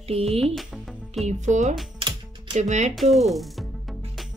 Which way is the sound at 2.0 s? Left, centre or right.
Right.